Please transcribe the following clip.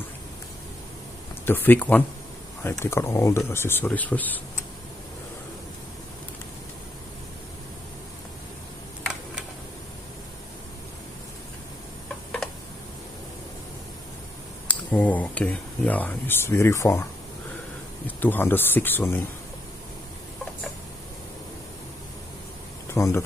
The fake one. I take out all the accessories first. Oh, okay, yeah, it's very far. It's 206 only. 200.